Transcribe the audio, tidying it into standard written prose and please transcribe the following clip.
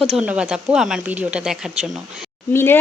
ধন্যবাদ আপু আমার ভিডিওটা দেখার জন্য। মিনেরা।